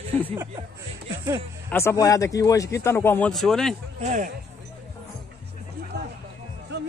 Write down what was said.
Essa boiada aqui hoje aqui tá no comando do senhor, hein? É.